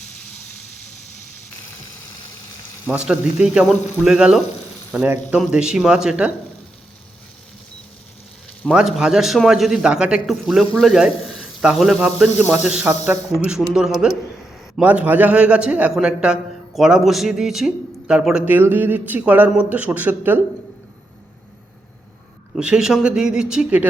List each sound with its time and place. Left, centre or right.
2.9 s speech: centre
8.7 s a man's voice: centre
9.8 s speech: centre
10.2 s a man's voice: centre
12.8 s speech: right
13.7 s speech: centre
14.8 s a man's voice: right; by 18.4 s centre
18.4 s speech: right
19.2 s speech: right
22.6 s speech: centre
23.6 s speech: right